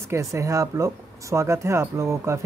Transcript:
कैसे हैं आप लोग? स्वागत है आप लोगों का।